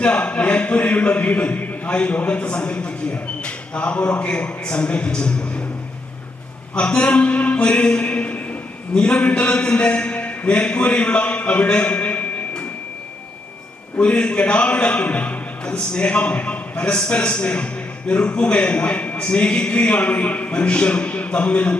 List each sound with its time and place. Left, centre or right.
0.0 s a man's voice: left
6.7 s a man's voice: left
14.0 s a man's voice: left